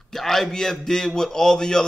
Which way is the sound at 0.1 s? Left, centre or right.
Centre.